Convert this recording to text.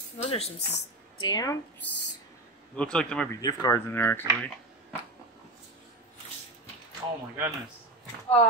Those are some stamps. Looks like there might be gift cards in there, actually. Oh my goodness.